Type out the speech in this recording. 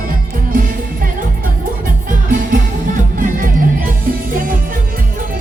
แต่ลบตอนผู้แบบตาผู้งามบ้านไอ้เด้อเสียงอกตั้งลม